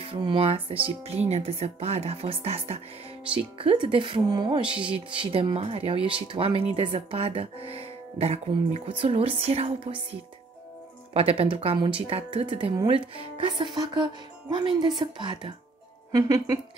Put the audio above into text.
Frumoasă și plină de zăpadă a fost asta și cât de frumoși și de mari au ieșit oamenii de zăpadă. Dar acum micuțul urs era obosit. Poate pentru că a muncit atât de mult ca să facă oameni de zăpadă.